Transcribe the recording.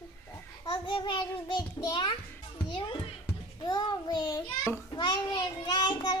Okay friend, भेटते. Bye friend, like.